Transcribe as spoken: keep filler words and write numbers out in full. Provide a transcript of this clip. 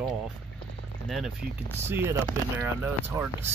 Off. And then if you can see it up in there, I know it's hard to